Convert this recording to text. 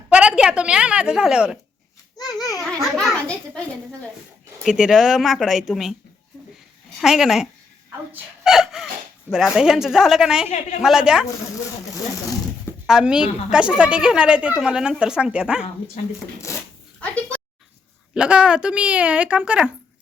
परत घ्या तुम्ही हा, माझं झाल्यावर. किती र माकडं आहे तुम्ही, हाय का नाही? बरं, आता ह्यांचं झालं का नाही? मला द्या. मी कशासाठी घेणार आहे ते तुम्हाला नंतर सांगते आता. लगा तुम्ही एक काम करा.